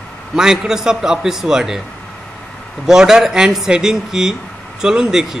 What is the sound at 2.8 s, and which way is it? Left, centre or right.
A man's voice, centre.